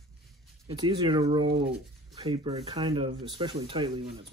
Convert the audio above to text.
It's easier to roll paper kind of, especially tightly, when it's